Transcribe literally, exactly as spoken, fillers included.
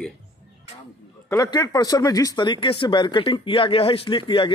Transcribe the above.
Collectorate परिसर में जिस तरीके से बैरिकेडिंग किया गया है, इसलिए किया गया।